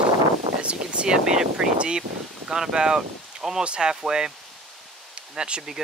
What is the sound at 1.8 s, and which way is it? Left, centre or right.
Speech, right.